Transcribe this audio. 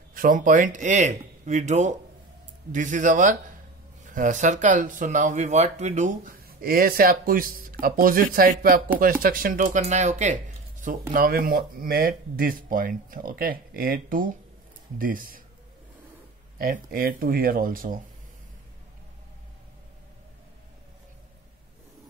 From point A we draw, this is our circle. So now we what we do, A से आपको इस opposite side पे आपको construction draw करना है। Okay, so now we made this point, okay, A to this and A to here also.